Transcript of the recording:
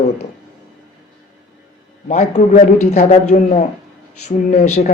হতো। মাইক্রোগ্র্যাভিটি থাকার জন্য শূন্যে সেখানে।